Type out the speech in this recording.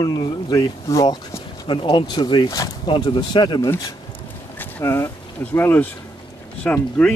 The rock and onto the sediment, as well as some green.